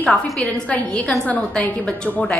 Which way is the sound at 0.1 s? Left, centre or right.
Centre.